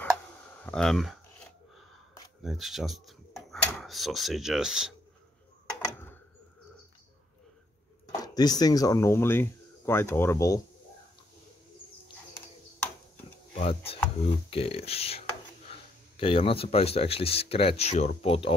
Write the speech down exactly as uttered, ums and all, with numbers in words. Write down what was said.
Um, let's just sausages. These things are normally quite horrible, but who cares? Okay, you're not supposed to actually scratch your pot.